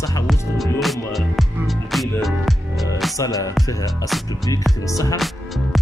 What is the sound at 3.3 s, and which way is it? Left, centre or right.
Speech, centre.